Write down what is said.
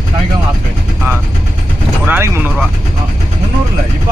சனிக்கிழமை ஆஃப் டே. ஒரு நாளைக்கு 300 ரூவா. 300 இல்லை, இப்போ.